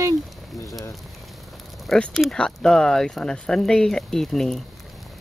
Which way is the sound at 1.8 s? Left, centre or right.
Centre.